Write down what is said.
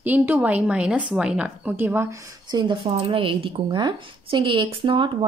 Into y minus y naught, ஓகேவா? So இந்த formula எழுதிக்கோங்க. ஸோ இங்கே எக்ஸ் not.